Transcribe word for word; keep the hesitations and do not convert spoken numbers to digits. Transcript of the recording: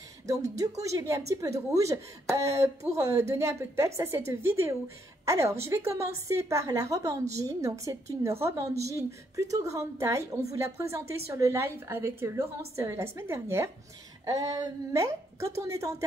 Donc du coup, j'ai mis un petit peu de rouge euh, pour euh, donner un peu de peps à cette vidéo. Alors, je vais commencer par la robe en jean. Donc, c'est une robe en jean plutôt grande taille. On vous l'a présentée sur le live avec Laurence euh, la semaine dernière. Euh, mais quand on est en taille